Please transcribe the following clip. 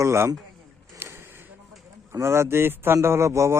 করলাম। ওনারা যে স্থানটা হলো।